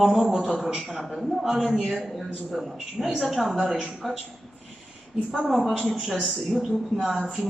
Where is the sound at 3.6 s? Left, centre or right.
Centre.